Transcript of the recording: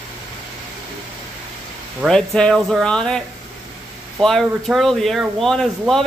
Red tails are on it. Fly River Turtle, the arowanas love